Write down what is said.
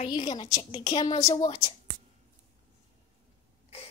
Are you gonna check the cameras or what?